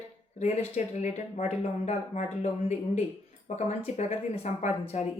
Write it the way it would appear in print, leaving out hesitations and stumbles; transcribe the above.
Real estate related వాటిల్లో ఉండి ఒక మంచి ప్రగతిని సంపాదించాలి.